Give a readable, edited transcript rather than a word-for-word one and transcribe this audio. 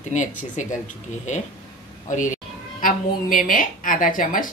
इतने अच्छे से गल चुके हैं। और ये अब मूंग में मैं आधा चम्मच।